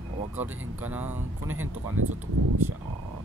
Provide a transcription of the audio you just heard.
わかるへんかな。この辺とかね、ちょっとこう、シャー。